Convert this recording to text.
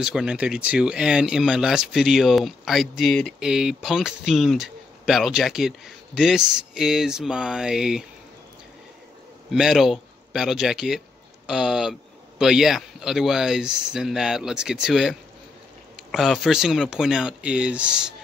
Underscore 932, and in my last video I did a punk themed battle jacket. This is my metal battle jacket. But yeah, otherwise than that, let's get to it. First thing I'm going to point out is